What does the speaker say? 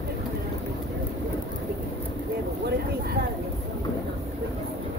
Yeah, but what if he's